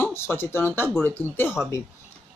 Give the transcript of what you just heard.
সচেতনতা গড়ে তুলতে হবে।